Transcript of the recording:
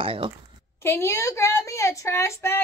Can you grab me a trash bag?